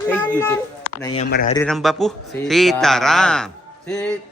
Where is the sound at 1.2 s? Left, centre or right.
Left.